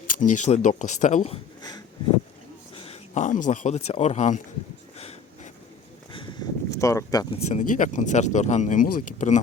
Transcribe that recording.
Дійшли до костелу. Там знаходиться орган. Вівторок, п'ятниця, неділя, концерт органної музики при